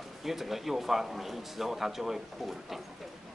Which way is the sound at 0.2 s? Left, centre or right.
Centre.